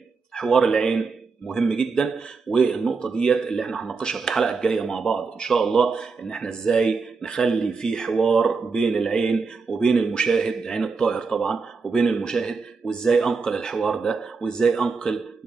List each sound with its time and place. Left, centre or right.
0.4 s speech: centre